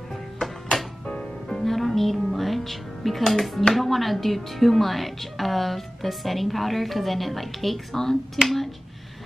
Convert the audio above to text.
I don't need much because you don't want to do too much of the setting powder because then it like cakes on too much.